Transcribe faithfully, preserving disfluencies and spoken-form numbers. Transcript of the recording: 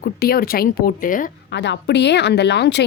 குட்டியாக ஒரு செயின் போட்டு அதை அப்படியே அந்த லாங் செயின்.